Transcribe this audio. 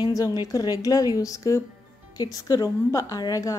உங்களுக்கு ரெகுலர் யூஸ்க்கு கிட்ஸ்க்கு ரொம்ப அழகாக.